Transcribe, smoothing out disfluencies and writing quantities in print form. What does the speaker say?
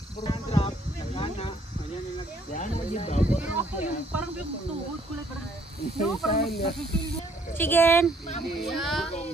Drop, nagana, Pero ako yung parang yung tuhod ko lang parang no, parang Sige.